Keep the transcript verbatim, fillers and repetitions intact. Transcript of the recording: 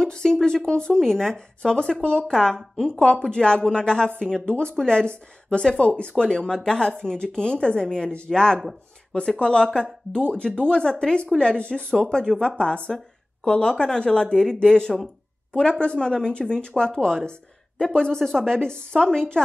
Muito simples de consumir, né? Só você colocar um copo de água na garrafinha, duas colheres. Você for escolher uma garrafinha de quinhentos mililitros de água, você coloca de duas a três colheres de sopa de uva passa, coloca na geladeira e deixa por aproximadamente vinte e quatro horas. Depois você só bebe somente a